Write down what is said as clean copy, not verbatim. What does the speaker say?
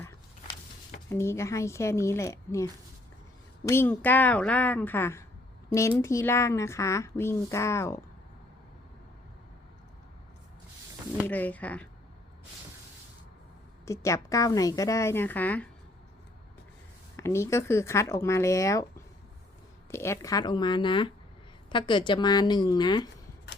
อันนี้ก็ให้แค่นี้แหละเนี่ย วิ่ง9ล่างค่ะ เน้นที่ล่างนะคะ วิ่ง9นี่เลยค่ะ จะจับ9ไหนก็ได้นะคะ อันนี้ก็คือคัดออกมาแล้ว ที่แอดคัดออกมานะ ถ้าเกิดจะมา1นะ